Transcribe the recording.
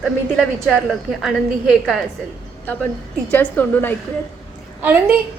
तर मी तिला विचारलं की आनंदी, हे काय असेल? तर आपण तिच्याच तोंडून ऐकूयात. आनंदी.